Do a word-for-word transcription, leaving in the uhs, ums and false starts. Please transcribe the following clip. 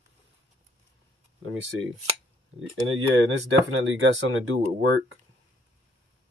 Let me see. And it, yeah, and it's definitely got something to do with work.